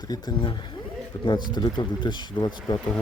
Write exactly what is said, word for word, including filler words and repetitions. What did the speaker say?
Стрітення п'ятнадцяте лютого дві тисячі двадцять п'ятого.